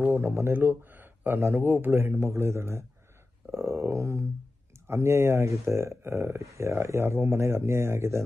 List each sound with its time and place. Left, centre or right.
0.1 s speech: right
3.5 s a sound: right
4.8 s speech: right